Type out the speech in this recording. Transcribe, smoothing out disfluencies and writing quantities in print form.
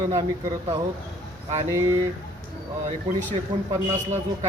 आम्ही करत आहोत आणि 1949ला जो.